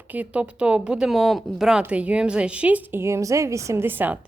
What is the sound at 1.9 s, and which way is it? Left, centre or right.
A woman's voice, centre.